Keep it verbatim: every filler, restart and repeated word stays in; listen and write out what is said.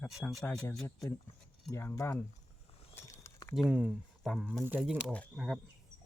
ครับทางใต้จะเรียกเป็นยางบ้าน ยิ่งต่ำมันจะยิ่งออกนะครับ